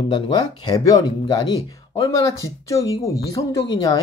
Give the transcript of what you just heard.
본다는 거야? 개별 인간이 얼마나 지적이고 이성적이냐에.